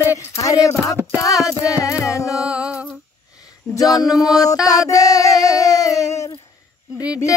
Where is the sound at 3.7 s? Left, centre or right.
Left.